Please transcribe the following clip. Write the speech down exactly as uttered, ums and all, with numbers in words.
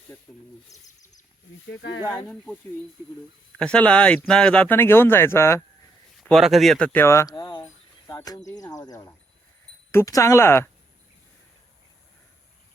विषय काय आहे? आणून पोचवीन तिकडं. कशाला इथना जाताना घेऊन जायचा, पोरा कधी येतात तेव्हा. हा, साठवून ठेवीन हवा तेवढा. तूप चांगला.